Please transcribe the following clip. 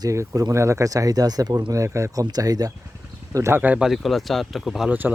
যে কোনো কোনো এলাকায় চাহিদা আছে, কোনো কোনো এলাকায় কম চাহিদা। তো ঢাকায় বাড়িকলা চাটা খুব ভালো চলা।